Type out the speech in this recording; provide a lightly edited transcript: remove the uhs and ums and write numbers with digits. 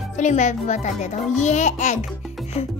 चलिए मैं भी बता देता हूँ, ये है एग।